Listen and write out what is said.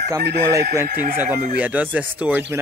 Cause me don't like when things are going to be weird. I just the storage me.